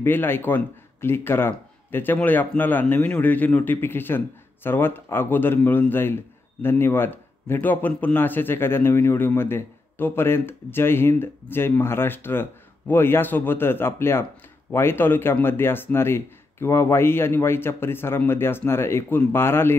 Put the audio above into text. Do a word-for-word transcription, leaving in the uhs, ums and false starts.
Bell icon click करा, त्याच्यामुळे आपणाला नवीन व्हिडिओचे नोटिफिकेशन सर्वात अगोदर मिळून जाईल. धन्यवाद. भेटू आपण पुन्हा अशाच एखाद्या नवीन व्हिडिओमध्ये. तोपर्यंत जय हिंद, जय महाराष्ट्र. व यासोबतच आपल्या वाई तालुक्यामध्ये असणारी किंवा वाई आणि वाईच्या परिसरामध्ये असणाऱ्या एकूण बारा लेणी.